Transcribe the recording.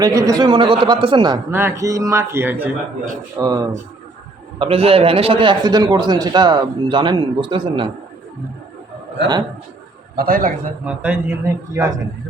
আপনি কি কিছুই মনে করতে পারতেছেন না? না, কি মা কি হয়েছে? ও, আপনি যে ভ্যানের সাথে অ্যাক্সিডেন্ট করছেন সেটা জানেন, বুঝতেছেন না? হ্যাঁ। মাথায় লাগেছে। মাথায় নিয়ে কি আছে?